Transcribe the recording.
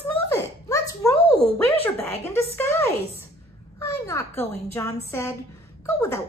Move it. Let's roll. Where's your bag in disguise? I'm not going, John said. Go without.